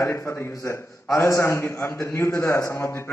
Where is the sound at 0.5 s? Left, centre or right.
Left.